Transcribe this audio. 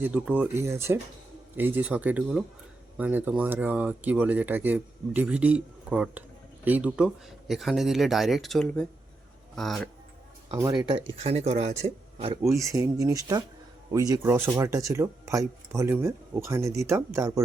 যে দুটো আছে, এই যে সকেটগুলো, মানে তোমার কি বলে যেটাকে ডিভিডি কট, এই দুটো এখানে দিলে ডাইরেক্ট চলবে। আর আমার এটা এখানে করা আছে, আর ওই সেম জিনিসটা ওই যে ক্রস ওভারটা ছিল 5 ভলিউমের ওখানে দিতাম, তারপর।